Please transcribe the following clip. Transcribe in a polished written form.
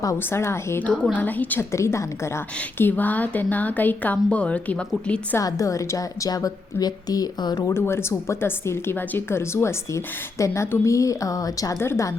पावसाळा आहे तो कोणालाही छत्री दान करा किंवा त्यांना काही कांबळ किंवा कुठली चादर, ज्या ज्या व्यक्ती रोडवर झोपत असतील किंवा जे गरजू असतील त्यांना तुम्ही चादर दान.